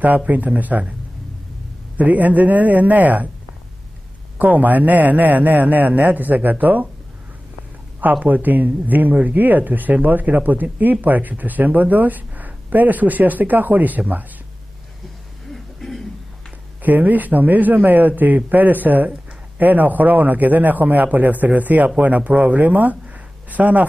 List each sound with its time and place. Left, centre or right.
0.6 s speech: right
2.0 s speech: right
4.4 s speech: right
8.2 s speech: right
15.5 s throat clearing: centre
16.8 s speech: right